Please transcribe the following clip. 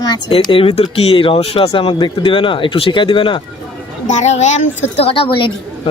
এর ভিতর কি এই রহস্য আছে আমাকে দেখতে দিবে না, একটু শিখাই দিবে না? দাঁড়াও ভাই, আমি সত্য কথা বলে দিই।